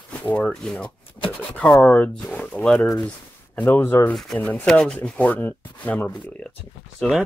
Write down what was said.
or, you know, the cards or the letters, and those are in themselves important memorabilia to me. So